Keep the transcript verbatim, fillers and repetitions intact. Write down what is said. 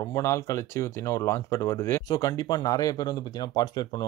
ரொம்ப நாள் கழிச்சு பார்த்தீங்கன்னா ஒரு லான்ச் பேட் வருது. ஸோ கண்டிப்பாக நிறைய பேர் வந்து பார்த்தீங்கன்னா பார்ட்டிசிபேட் பண்ணுவாங்க.